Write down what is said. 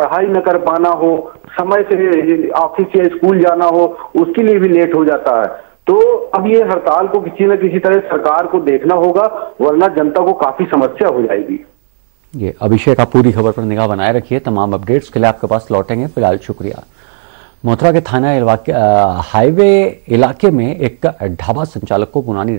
पढ़ाई न कर पाना हो, समय से ऑफिस या स्कूल जाना हो, उसके लिए भी लेट हो जाता है। तो अब ये हड़ताल को किसी न किसी तरह सरकार को देखना होगा, वरना जनता को काफी समस्या हो जाएगी। ये अभिषेक, आप पूरी खबर पर निगाह बनाए रखिए, तमाम अपडेट्स के लिए आपके पास लौटेंगे। फिलहाल शुक्रिया। मथुरा के थाना हाईवे इलाके में एक ढाबा संचालक को पुरानी।